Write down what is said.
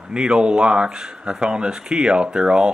Neat old locks. I found this key out there all.